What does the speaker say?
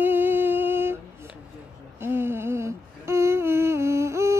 Ja powiedziałem, że.